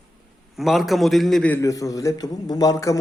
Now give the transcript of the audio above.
Marka modelini belirliyorsunuz laptopun. Bu marka